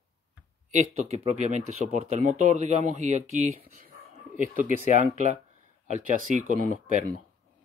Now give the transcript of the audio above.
Esto que propiamente soporta el motor, digamos, y aquí esto que se ancla al chasis con unos pernos.